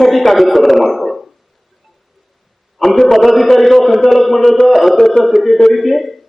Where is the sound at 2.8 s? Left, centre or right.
Centre.